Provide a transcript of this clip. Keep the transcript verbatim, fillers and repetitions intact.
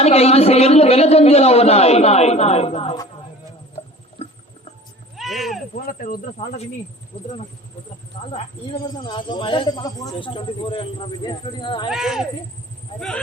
ఐదు సెకండ్లు వెనుకంజలో ఉన్నాయి.